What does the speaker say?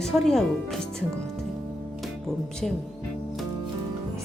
설이하고 비슷한 것 같아요. 몸 체형.